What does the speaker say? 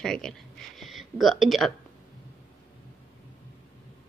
Try again. Go.